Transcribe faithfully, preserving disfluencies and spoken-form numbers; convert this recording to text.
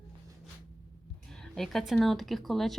А яка ціна таких колечок?